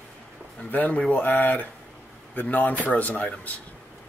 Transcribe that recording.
And then we will add the non-frozen items.